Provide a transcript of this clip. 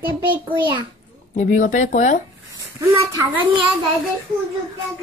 내 뺄 거야. 예비 이거 뺄 거야? 엄마 작은이야. 나도 후주.